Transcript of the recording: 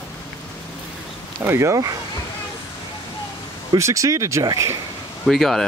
There we go. We've succeeded, Jack. We got it.